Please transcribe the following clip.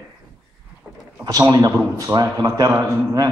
Facciamolo in Abruzzo, che è una terra.